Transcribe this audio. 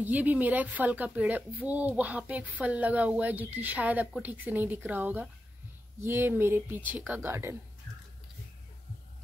ये भी मेरा एक फल का पेड़ है, वो वहाँ पे एक फल लगा हुआ है जो कि शायद आपको ठीक से नहीं दिख रहा होगा। ये मेरे पीछे का गार्डन।